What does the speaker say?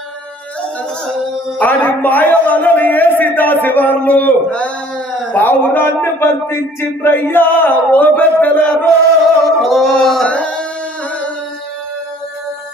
అని మాయ వలన ఏసి దాసి వాళ్ళు పావురాన్ని బంధించిండ్రయ్యా ఓ పెద్దలారో.